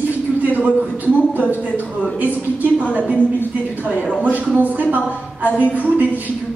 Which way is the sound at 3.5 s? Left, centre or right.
Right.